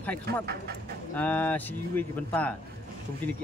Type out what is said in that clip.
Phai khmat sha kiwei ki bynta kum kine ki.